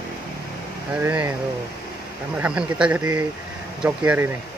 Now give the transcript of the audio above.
Hari ini tuh kameramen kita jadi joki hari ini.